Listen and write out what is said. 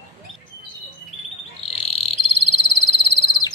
(no speech)